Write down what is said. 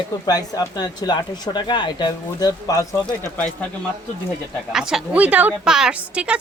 Price আপনার ছিল 2800 টাকা, এটা উইদাউট পার্স হবে, এটা প্রাইস থাকে মাত্র 2000 টাকা। আচ্ছা, উইদাউট পার্স, ঠিক আছে।